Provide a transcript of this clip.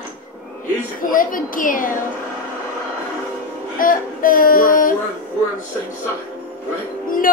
Easy. Clever girl. We're on the same side, right? No.